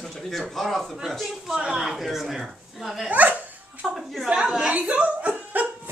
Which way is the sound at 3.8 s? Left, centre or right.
Centre.